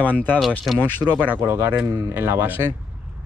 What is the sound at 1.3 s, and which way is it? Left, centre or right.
Speech, right.